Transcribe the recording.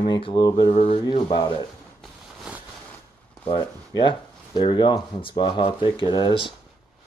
Make a little bit of a review about it. But yeah, there we go. That's about how thick it is.